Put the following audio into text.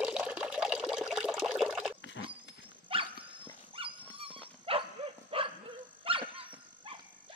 (no speech)